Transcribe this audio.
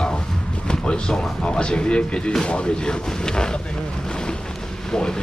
予𪜶爽啊！吼，啊，像你彼鸡水就换卖一个。我。